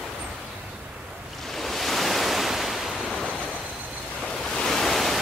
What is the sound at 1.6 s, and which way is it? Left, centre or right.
Waves, centre.